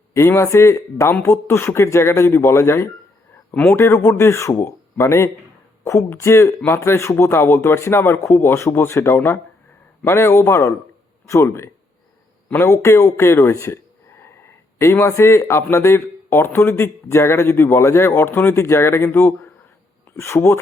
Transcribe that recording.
এই মাসে দাম্পত্য সুখের জায়গাটা যদি বলা যায়, মোটের উপর দিয়ে শুভ, মানে খুব যে মাত্রায় শুভ তা বলতে পারছি না, আবার খুব অশুভ সেটাও না, মানে ওভারঅল চলবে, মানে ওকে ওকে রয়েছে। এই মাসে আপনাদের অর্থনৈতিক জায়গাটা যদি বলা যায়, অর্থনৈতিক জায়গাটা কিন্তু শুভ।